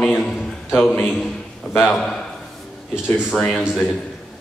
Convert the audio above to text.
Me and told me about his two friends that had